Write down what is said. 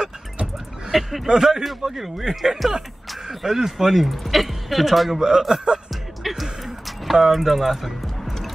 That's not even fucking weird. That's just funny to talk about. I'm done laughing.